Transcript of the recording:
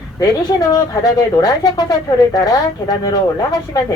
내리신 후 바닥의 노란색 화살표를 따라 계단으로 올라가시면 됩니다.